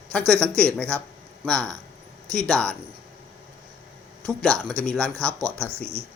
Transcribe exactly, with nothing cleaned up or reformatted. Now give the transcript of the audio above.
ท่านเคยสังเกตไหมครับว่าที่ด่าน ทุกด่านมันจะมีร้านค้าปลอดภาษี